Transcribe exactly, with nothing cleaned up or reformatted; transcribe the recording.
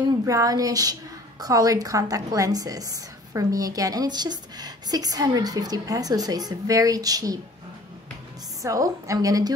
Brownish colored contact lenses for me again, and it's just six hundred fifty pesos, so it's very cheap. So I'm gonna do